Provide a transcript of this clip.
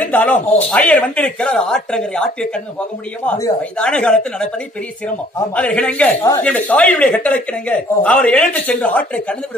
இருந்தாலும் ஐயர் வந்திருக்கிறார். ஆற்றங்கரை ஆற்றை கடந்து போக முடியுமா? வயதான காலத்தில் நடப்பதே பெரிய சிரமம். அதற்கிணங்க என்னுடைய தாயினுடைய கட்டளைக்கிணங்க அவரை எழுந்து சென்று ஆற்றை கடந்து.